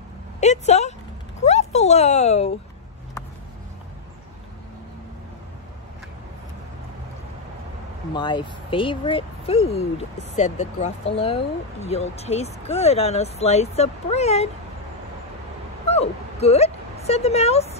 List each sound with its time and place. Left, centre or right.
0.4 s speech: left
8.1 s speech: centre
15.9 s speech: centre